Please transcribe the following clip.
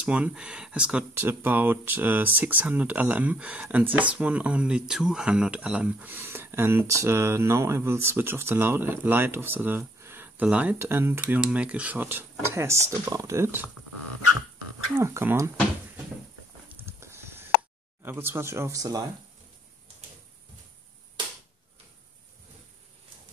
One has got about 600 lm and this one only 200 lm. And now I will switch off the light of the light and we'll make a short test about it. Ah, come on. I will switch off the light.